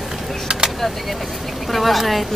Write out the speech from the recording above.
Провожает.